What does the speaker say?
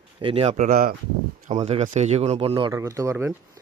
এ নিয়ে আপনারা আমাদের কাছ থেকে যে কোনো পণ্য অর্ডার করতে পারবেন।